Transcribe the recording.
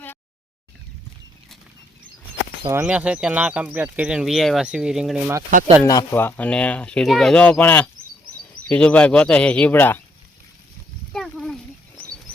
તો અમે છે તે ના કમ્પ્લીટ કરીને વીઆઈ સીવી રીંગણીમાં ખાતર નાખવા. અને સીધુભાઈ જો પણ સીધુભાઈ ગોતે છે સીબડા.